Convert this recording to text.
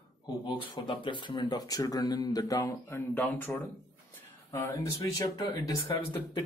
who works for the upliftment of children in the downtrodden. In this very chapter, it describes the